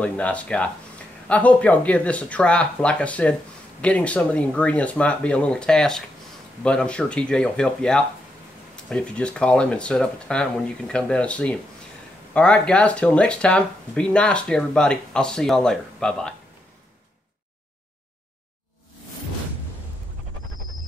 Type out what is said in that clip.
Nice guy. I hope y'all give this a try. Like I said, getting some of the ingredients might be a little task, but I'm sure TJ will help you out if you just call him and set up a time when you can come down and see him. All right, guys, till next time, be nice to everybody. I'll see y'all later. Bye-bye.